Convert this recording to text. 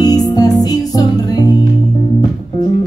Sin sonreír.